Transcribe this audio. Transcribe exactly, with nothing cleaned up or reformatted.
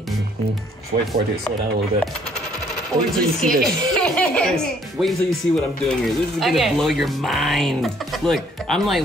Mm-hmm. Just wait for it to slow down a little bit. Wait until you see this. Guys, wait until you see what I'm doing here. This is gonna Okay. blow your mind. Look, I'm like.